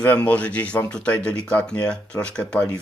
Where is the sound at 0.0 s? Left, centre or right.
Centre.